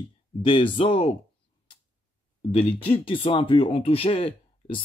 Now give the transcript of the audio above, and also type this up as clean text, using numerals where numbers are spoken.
des eaux, des liquides qui sont impurs ont touché.